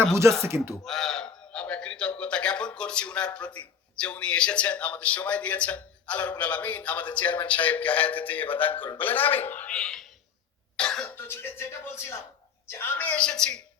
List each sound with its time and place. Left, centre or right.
0.1 s speech: right
0.7 s a sound: centre
1.6 s a man's voice: centre
9.7 s a man's voice: centre
11.1 s speech: left
13.1 s a man's voice: centre